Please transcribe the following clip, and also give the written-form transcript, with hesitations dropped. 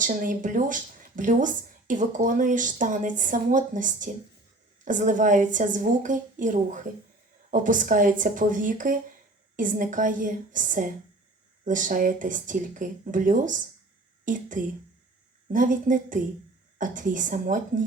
Блюз і виконуєш танець самотності. Зливаються звуки і рухи, опускаються повіки і зникає все. Лишаєтесь тільки блюз і ти. Навіть не ти, а твій самотній.